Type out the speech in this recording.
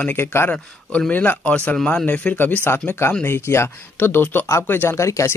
होने के कारण उर्मिला और सलमान ने फिर कभी साथ में काम नहीं किया। तो दोस्तों, आपको ये जानकारी कैसी